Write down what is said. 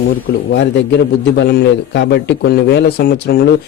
మూర్ఖులు, వారి దగ్గర బుద్ధి బలం లేదు. కాబట్టి కొన్ని వేల సంవత్సరములు.